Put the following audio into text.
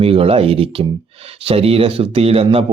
കളായിരിക്കും. ശരീരശുദ്ധിയിലെന്ന.